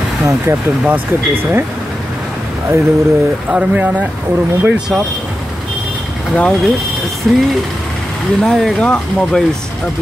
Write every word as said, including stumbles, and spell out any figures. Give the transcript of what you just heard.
நான் கேப்டன் பாஸ்கர் பேசுகிறேன். இது ஒரு அருமையான ஒரு மொபைல் ஷாப், அதாவது ஸ்ரீ விநாயகா மொபைல்ஸ். அப்படி.